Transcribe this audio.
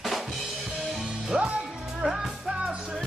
The year has passed.